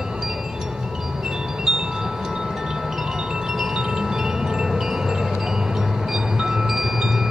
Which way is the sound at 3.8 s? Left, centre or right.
Centre.